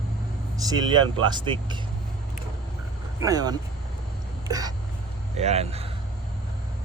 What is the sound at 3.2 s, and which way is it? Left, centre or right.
Speech, centre.